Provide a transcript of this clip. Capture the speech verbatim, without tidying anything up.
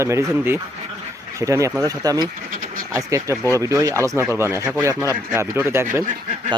Medicine দিই, সেটা নিয়ে আপনাদের সাথে আমি আজকে একটা বড় ভিডিওই আলোচনা করবো। আশা করি আপনারা ভিডিওটি দেখবেন।